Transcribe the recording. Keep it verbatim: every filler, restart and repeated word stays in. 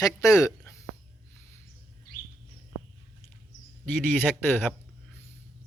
แท็กเตอร์ ดีดีแท็กเตอร์ครับ